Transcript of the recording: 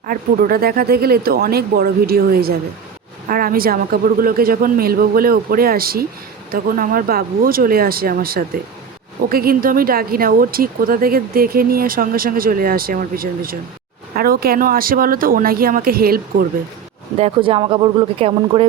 আর পুরোটা দেখাতে গেলে তো অনেক বড় ভিডিও হয়ে যাবে। আর আমি জামা কাপড়গুলোকে যখন মেলবো বলে ওপরে আসি, তখন আমার বাবুও চলে আসে আমার সাথে। ওকে কিন্তু আমি ডাকি না, ও ঠিক কোথা থেকে দেখে নিয়ে সঙ্গে সঙ্গে চলে আসে আমার পিছন পিছন। আর ও কেন আসে বলো তো? ও নাকি আমাকে হেল্প করবে। দেখো জামা কাপড়গুলোকে কেমন করে।